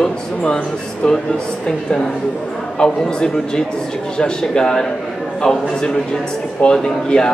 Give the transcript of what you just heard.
Todos humanos, todos tentando, alguns iludidos de que já chegaram, alguns iludidos que podem guiar.